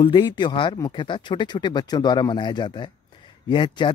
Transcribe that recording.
फुलदेई त्योहार मुख्यतः छोटे छोटे बच्चों द्वारा मनाया जाता है। यह चैत्र